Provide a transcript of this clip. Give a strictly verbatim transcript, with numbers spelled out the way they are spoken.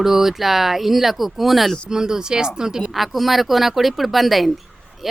ఇప్పుడు ఇట్లా ఇండ్లకు కూనలు ముందు చేస్తుంటే ఆ కుమ్మరి కూన కూడా ఇప్పుడు బంద్ అయింది.